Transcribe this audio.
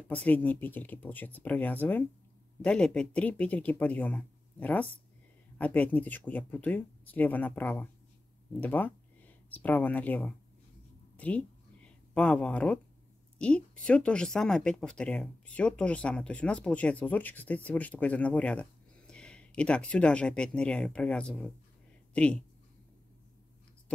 Последние петельки, получается, провязываем. Далее опять 3 петельки подъема. Раз. Опять ниточку я путаю. Слева направо. 2. Справа налево. 3. Поворот. И все то же самое опять повторяю. Все то же самое. То есть у нас получается узорчик состоит всего лишь только из одного ряда. Итак, сюда же опять ныряю, провязываю 3.